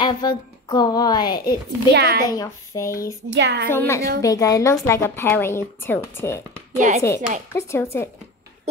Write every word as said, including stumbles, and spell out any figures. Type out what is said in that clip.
Ever got. It's bigger Yeah. than your face. so Yeah, you know. much bigger. It looks like a pear when you tilt it. Tilt Yeah, it's it. like just tilt it.